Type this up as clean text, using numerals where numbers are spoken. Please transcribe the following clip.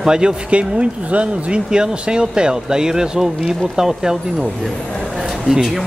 Mas eu fiquei muitos anos, 20 anos sem hotel. Daí resolvi botar hotel de novo. E tinha